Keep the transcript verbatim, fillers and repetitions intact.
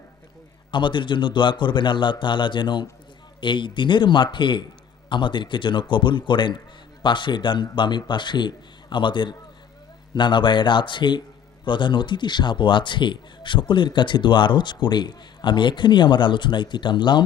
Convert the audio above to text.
আমাদের জন্য দোয়া করবেন, আল্লাহ তাআলা যেন এই দিনের মাঠে আমাদেরকে যেন কবুল করেন। পাশে ডান বামে পাশে আমাদের নানা ভাইয়েরা আছে, প্রধান অতিথি সাহেবও আছে। সকলের কাছে দোয়া আরজ করে আমি এখানেই আমার আলোচনা ইতি টানলাম।